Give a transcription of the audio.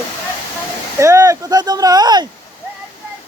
এ কোথায় তোমরা? এই।